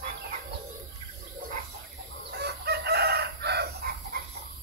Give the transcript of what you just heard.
(no speech)